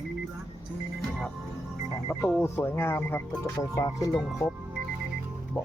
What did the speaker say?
นะครับแผงประตูสวยงามครับกระจกไฟฟ้าขึ้นลงครบ เบาะ